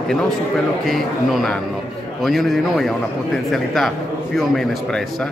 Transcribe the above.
e non su quello che non hanno. Ognuno di noi ha una potenzialità più o meno espressa.